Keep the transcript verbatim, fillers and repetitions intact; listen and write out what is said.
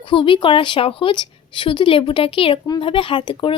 খুবই করা সহজ, শুধু লেবুটাকে এরকমভাবে হাতে করে।